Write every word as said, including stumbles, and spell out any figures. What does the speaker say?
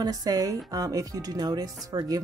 I want to say, um, if you do notice, forgive